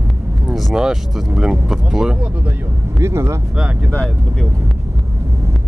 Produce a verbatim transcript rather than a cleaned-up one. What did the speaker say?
Не знаю, что, блин, подплыл. Он воду дает. Видно, да? Да, кидает бутылки.